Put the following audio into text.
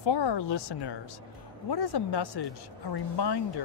For our listeners, what is a message, a reminder